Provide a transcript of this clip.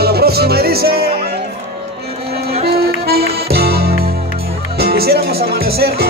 La próxima dice. Quisiéramos amanecer.